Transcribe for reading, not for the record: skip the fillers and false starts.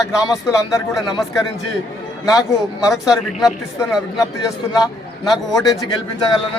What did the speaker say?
గ్రామస్తులందరికీ కూడా నమస్కరించి నాకు మరొకసారి విజ్ఞప్తి చేస్తున్నా, నాకు ఓటేసి గెలిపించగలరని.